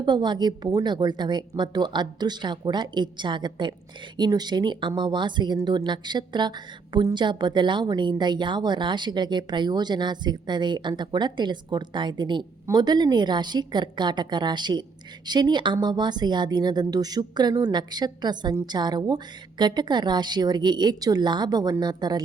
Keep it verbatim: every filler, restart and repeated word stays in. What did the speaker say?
ಸುಲಭವಾಗಿ ಪೂರ್ಣಗೊಳ್ತವೆ ಮತ್ತು ಅದೃಷ್ಟ ಕೂಡ ಹೆಚ್ಚಾಗತ್ತೆ. ಇನ್ನು ಶನಿ ಅಮಾವಾಸ್ಯೆಯಂದು ನಕ್ಷತ್ರ ಪುಂಜ ಬದಲಾವಣೆಯಿಂದ ಯಾವ ರಾಶಿಗಳಿಗೆ ಪ್ರಯೋಜನ ಸಿಗ್ತದೆ ಅಂತ ಕೂಡ ತಿಳಿಸ್ಕೊಡ್ತಾ ಇದ್ದೀನಿ. ಮೊದಲನೇ ರಾಶಿ ಕರ್ಕಾಟಕ ರಾಶಿ. ಶನಿ ಅಮಾವಾಸ್ಯೆಯ ದಿನದಂದು ಶುಕ್ರನು ನಕ್ಷತ್ರ ಸಂಚಾರವು ಕಟಕ ರಾಶಿಯವರಿಗೆ ಹೆಚ್ಚು ಲಾಭವನ್ನು ತರಲಿದೆ.